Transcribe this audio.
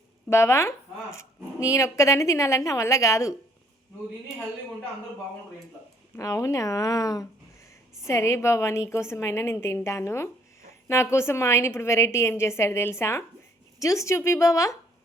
బావా, నేను ఒక్కదాన్ని తినాలంటే నా వల్ల కాదు. నువ్వు తిని హెల్దీగా ఉంటే అందరూ బాగుంటారు ఇంట్లో. అవునా? సరే బావా, నీకోసమైనా నేను తింటాను. నా కోసం మా ఆయన ఇప్పుడు వెరైటీ ఏం చేశాడు తెలుసా? జ్యూస్ చూపి బావా.